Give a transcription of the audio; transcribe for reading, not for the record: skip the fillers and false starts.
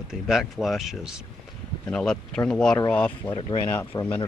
The backflush is, and I'll turn the water off, let it drain out for a minute